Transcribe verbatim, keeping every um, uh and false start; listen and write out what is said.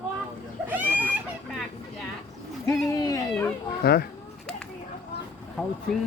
ที่นี่ ฮะ เขาซื้อ